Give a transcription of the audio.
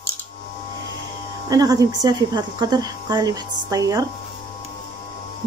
أنا غادي نكتفي بهذا القدر، بقى لي واحد السطير.